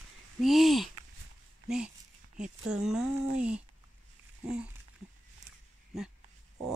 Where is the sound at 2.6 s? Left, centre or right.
Centre.